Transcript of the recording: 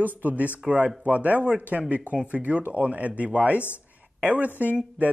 Used to describe whatever can be configured on a device, everything that